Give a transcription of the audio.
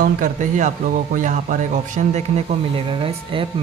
Down करते ही आप लोगों को यहाँ पर एक ऑप्शन देखने को मिलेगा गाइस, ऐप।